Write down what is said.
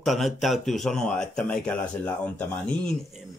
Mutta nyt täytyy sanoa, että meikäläisellä on tämä niin.